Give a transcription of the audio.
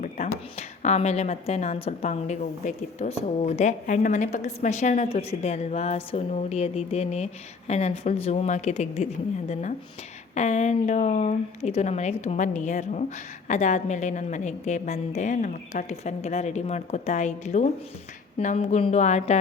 ಬಿಟ್ಟ. ಆಮೇಲೆ ಮತ್ತೆ ನಾನು ಸ್ವಲ್ಪ ಅಂಗಡಿಗೆ ಹೋಗಬೇಕಿತ್ತು, ಸೊ ಹೋದೆ. ಆ್ಯಂಡ್ ನಮ್ಮ ಮನೆ ಪಕ್ಕ ಸ್ಮಶಾನ ತೋರಿಸಿದ್ದೆ ಅಲ್ವಾ, ಸೊ ನೋಡಿ ಅದಿದೇನೆ. ಆ್ಯಂಡ್ ನಾನು ಫುಲ್ ಝೂಮ್ ಹಾಕಿ ತೆಗ್ದಿದ್ದೀನಿ ಅದನ್ನು. ಆ್ಯಂಡ್ ಇದು ನಮ್ಮ ಮನೆಗೆ ತುಂಬ ನಿಯರು. ಅದಾದಮೇಲೆ ನನ್ನ ಮನೆಗೆ ಬಂದೆ. ನಮ್ಮ ಅಕ್ಕ ಟಿಫನ್ಗೆಲ್ಲ ರೆಡಿ ಮಾಡ್ಕೋತಾ ಇದ್ಲು. ನಮ್ಮ ಗುಂಡು ಆಟ.